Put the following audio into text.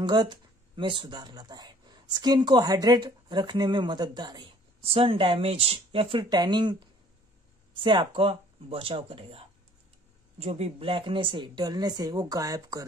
रंगत में सुधार लाता है। स्किन को हाइड्रेट रखने में मददगार है। सन डैमेज या फिर टैनिंग से आपका बचाव करेगा। जो भी ब्लैकनेस है, डलनेस है, वो गायब कर।